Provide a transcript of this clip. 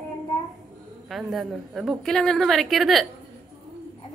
അതെന്താന്ന്? അത് ബുക്കിൽ അങ്ങനൊന്നും വരയ്ക്കരുത്.